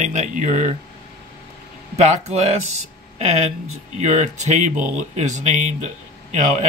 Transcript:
That your backglass and your table is named, you know,